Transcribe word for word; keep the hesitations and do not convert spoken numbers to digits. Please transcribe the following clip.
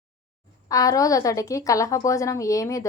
ఆ రోజతడికి కలహభోజనం ఏమీ.